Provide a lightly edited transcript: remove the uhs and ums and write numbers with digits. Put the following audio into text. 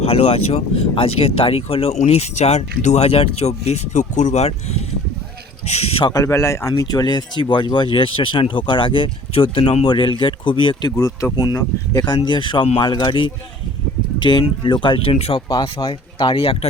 ভালো আছো। আজকের তারিখ হলো 19/4/2024 শুক্রবার। সকালবেলায় আমি চলে এসেছি বজবজ রেল স্টেশন ঢোকার আগে 14 নম্বর রেলগেট, খুবই একটি গুরুত্বপূর্ণ। এখান দিয়ে সব মালগাড়ি, train, local train সব পাস হয়। তারই একটা।